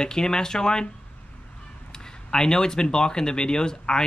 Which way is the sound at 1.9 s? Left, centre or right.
Centre.